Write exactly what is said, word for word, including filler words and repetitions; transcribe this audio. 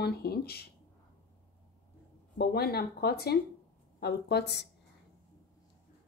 One inch. But when I'm cutting, I will cut.